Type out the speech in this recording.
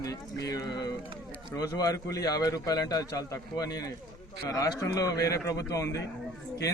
మీరు రోజువారీ కూలీ 50 రూపాయలు అంటే అది చాలా తక్కువ అని రాష్ట్రంలో వేరే ప్రభుత్వం ఉంది.